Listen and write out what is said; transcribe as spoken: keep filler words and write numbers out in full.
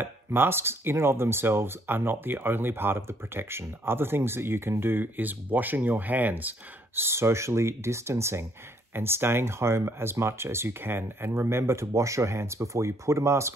Masks in and of themselves are not the only part of the protection. Other things that you can do is washing your hands, socially distancing, and staying home as much as you can. And remember to wash your hands before you put a mask.